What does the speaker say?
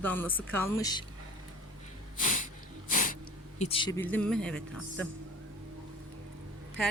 Damlası kalmış. Yetişebildim mi? Evet, attım.